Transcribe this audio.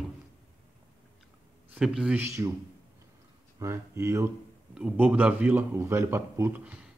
Sempre existiu, né? E eu, o bobo da vila, o velho pato puto.